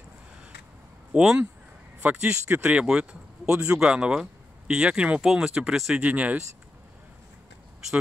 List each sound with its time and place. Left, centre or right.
1.1 s speech: centre
2.0 s speech: right; by 5.9 s centre
5.9 s speech: right